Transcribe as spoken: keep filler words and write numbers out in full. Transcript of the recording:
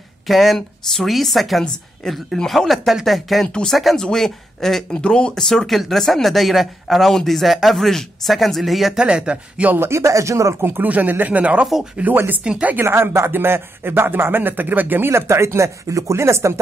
كان three seconds، المحاولة الثالثة كان two seconds، و draw circle، رسمنا دايرة around the average seconds اللي هي تلاتة. يلا، إيه بقى ال general conclusion اللي إحنا نعرفه، اللي هو الاستنتاج العام بعد ما بعد ما عملنا التجربة الجميلة بتاعتنا اللي كلنا استمتعنا.